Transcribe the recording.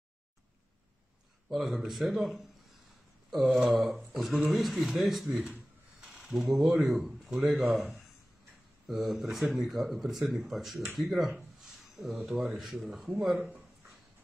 Hvala za besedo. O zgodovinskih dejstvih bo govoril kolega predsednik pač Tigra, tovariš Humar.